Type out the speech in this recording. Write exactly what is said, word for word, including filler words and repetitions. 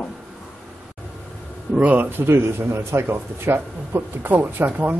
Right, to do this I'm going to take off the chuck, put the collet chuck on.